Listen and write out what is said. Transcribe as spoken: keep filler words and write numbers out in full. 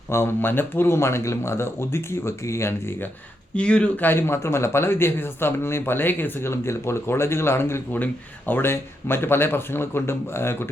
മനഃപൂർവ്വമാണെങ്കിലും അത് ഒതുക്കി വെക്കുകയാണ് ചെയ്യുക. ഈ ഒരു കാര്യം മാത്രമല്ല, പല വിദ്യാഭ്യാസ സ്ഥാപനങ്ങളിലെയും പല കേസുകളും ചിലപ്പോൾ കോളേജുകളാണെങ്കിൽ കൂടിയും അവിടെ മറ്റ് പല പ്രശ്നങ്ങൾ കൊണ്ടും കുട്ടികൾ.